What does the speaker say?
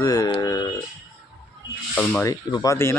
அது மாதிரி இப்போ பார்த்தீங்கன்னா.